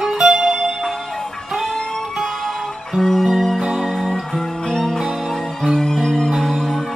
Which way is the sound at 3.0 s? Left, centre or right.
Centre.